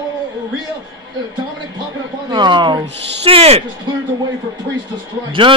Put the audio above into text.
Rhea, Dominic popping up on the Oh, shit! Just cleared the way for Priest to strike.